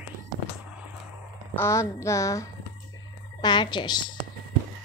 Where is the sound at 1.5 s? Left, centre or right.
Centre.